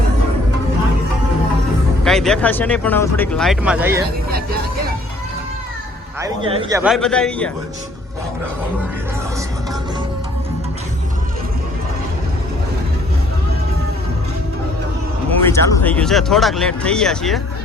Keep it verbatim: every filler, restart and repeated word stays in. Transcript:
કઈ દેખાશે નહીં, પણ હવે થોડીક લાઇટમાં જઈએ. આવી ગયા, આવી ગયા ભાઈ, બધા આવી ગયા. મૂવી ચાલુ થઈ ગયું છે, થોડાક લેટ થઈ ગયા છીએ.